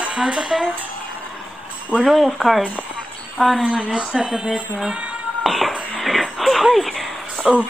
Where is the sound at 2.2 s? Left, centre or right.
Centre.